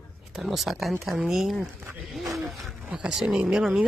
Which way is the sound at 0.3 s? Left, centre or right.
Centre.